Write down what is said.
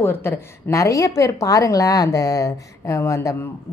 ஒருத்தர் நிறைய பேர் பாருங்களேன், அந்த அந்த.